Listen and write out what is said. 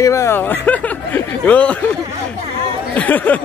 Yuk.